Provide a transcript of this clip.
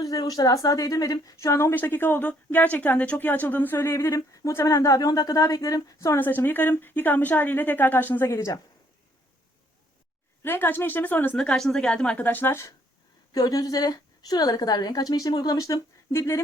Üzere uçlara asla değdirmedim. Şu an 15 dakika oldu. Gerçekten de çok iyi açıldığını söyleyebilirim. Muhtemelen daha bir 10 dakika daha beklerim. Sonra saçımı yıkarım. Yıkanmış haliyle tekrar karşınıza geleceğim. Renk açma işlemi sonrasında karşınıza geldim arkadaşlar. Gördüğünüz üzere şuralara kadar renk açma işlemi uygulamıştım. Diplerim